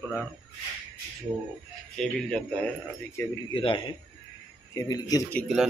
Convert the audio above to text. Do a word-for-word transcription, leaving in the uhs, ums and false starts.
अपना जो केबल जाता है, अभी केबल गिरा है, केबल गिर के गिरा।